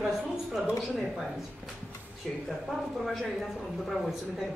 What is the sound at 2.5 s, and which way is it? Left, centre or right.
Speech, centre.